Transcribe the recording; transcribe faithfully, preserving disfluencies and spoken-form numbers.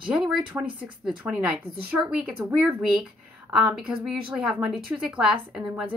January twenty-sixth to the twenty-ninth. It's a short week. It's a weird week um, because we usually have Monday, Tuesday class and then Wednesday.